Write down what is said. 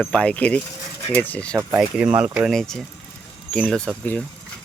পাইকারি, ঠিক আছে, সব পাইকারি মাল করে নিয়েছে, কিনলো সব কিছু।